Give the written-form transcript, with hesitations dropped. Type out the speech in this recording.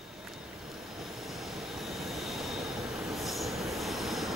(no speech)